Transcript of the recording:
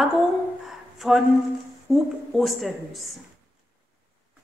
Von Huub Oosterhuis.